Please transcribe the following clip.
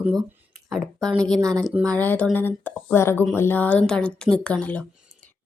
അടുപ്പാണെങ്കിൽ മഴ ആയതുകൊണ്ട് തന്നെ വിറകും എല്ലാതും തണുത്ത് നിൽക്കുകയാണല്ലോ.